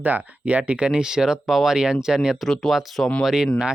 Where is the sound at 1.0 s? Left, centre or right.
Centre.